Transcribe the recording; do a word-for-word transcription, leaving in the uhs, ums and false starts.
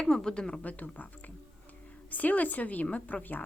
Як ми будемо робити убавки? Всі лицьові ми пров'язуємо.